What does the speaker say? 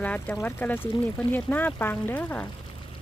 ลาดจังหวัดกาฬสินธุ์นี่เพิ่นเฮ็ดนาปังเด้อค่ะ